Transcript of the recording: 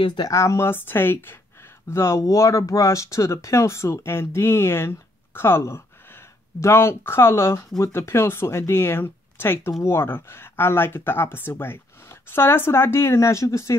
Is that I must take the waterbrush to the pencil and then color. Don't color with the pencil and then take the water. I like it the opposite way. So that's what I did, and as you can see,